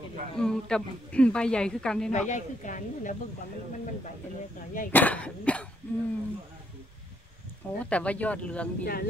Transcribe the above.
แต่ใบใหญ่คือกันนี่เนาะ ใบใหญ่คือกันนะ เบิ่งว่ามันใบอันนี้ก็ใหญ่คือกัน โอ้ แต่ว่ายอดเหลืองดี จ้ะ เห